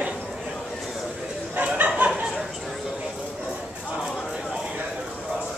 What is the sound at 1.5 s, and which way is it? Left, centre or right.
Bow-wow, right.